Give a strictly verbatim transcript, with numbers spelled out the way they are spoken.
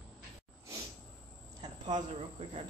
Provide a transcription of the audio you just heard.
Had to pause it real quick. I had